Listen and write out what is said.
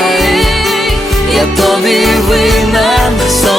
Я тобі винен.